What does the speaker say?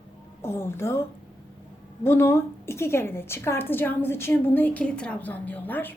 oldu. Bunu iki kere de çıkartacağımız için bunu ikili trabzan diyorlar.